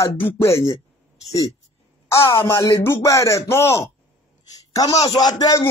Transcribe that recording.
Dúpẹ́ yẹn, a máa lè dúpẹ́ rẹ̀ tán, ká má sọ atẹ́gùn.